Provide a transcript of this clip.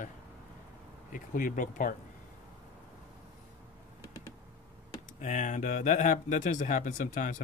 It completely broke apart. And that tends to happen sometimes.